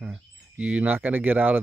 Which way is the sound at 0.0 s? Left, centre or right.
Centre.